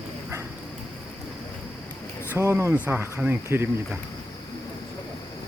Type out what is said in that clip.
선운사 가는 길입니다.